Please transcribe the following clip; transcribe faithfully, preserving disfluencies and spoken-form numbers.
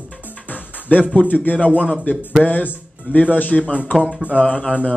They've put together one of the best leadership and comp- uh, and uh,